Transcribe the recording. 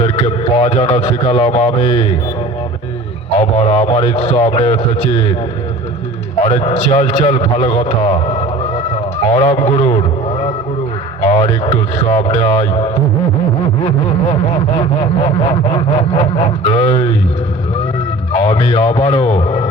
তোদেরকে বাজানো শিখালাম আমি, আবার আমারই সামনে এসেছি। আরে চল চল, ভালো কথা। আরাম গুরুর, আর একটু সামনে আয়। এই, আমি আবারও।